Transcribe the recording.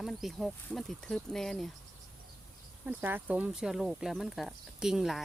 มันสิหก มันสิทึบแน่เนี่ย มันสะสมเชื้อโรคแล้วมันก็กิ่งหลาย